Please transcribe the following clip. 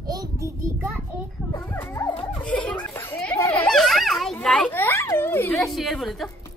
एक दीदी का, एक हमारा। लाइक शेयर बोले तो।